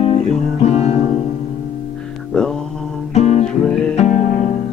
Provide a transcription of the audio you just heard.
You know, long is red.